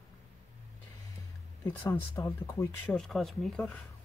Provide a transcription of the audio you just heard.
Let's install the quick shortcut maker.